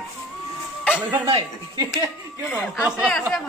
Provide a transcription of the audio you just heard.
ভয় নাই? কিয়? আছে, আছে।